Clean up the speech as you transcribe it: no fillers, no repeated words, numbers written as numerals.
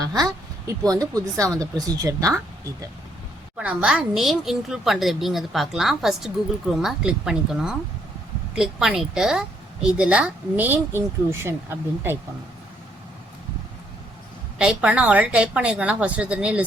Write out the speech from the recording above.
இப்போ வந்து புதுசாக வந்த ப்ரொசீஜர் தான் இது. இப்போ நம்ம நேம் இன்க்ளூட் பண்ணுறது எப்படிங்கிறது பார்க்கலாம். ஃபஸ்ட்டு கூகுள் குரோமை கிளிக் பண்ணிக்கணும். கிளிக் பண்ணிவிட்டு இதில் நேம் இன்க்ளூஷன் அப்படின்னு டைப் பண்ணணும். டைப் பண்ணால் ஆல்ரெடி டைப் பண்ணியிருக்கேன்னா ஃபஸ்ட்டு உடனே.